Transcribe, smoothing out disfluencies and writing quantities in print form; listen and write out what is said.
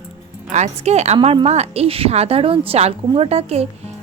আজকে আমার মা এই সাধারণ চাল কুমড়োটাকে